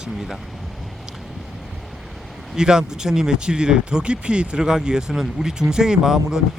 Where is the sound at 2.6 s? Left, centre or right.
Centre.